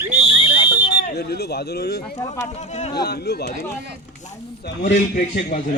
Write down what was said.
समोरील प्रेक्षक बाजूला.